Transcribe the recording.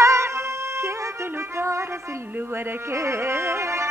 ఖ్యాతులు తారసిల్లు వరకే.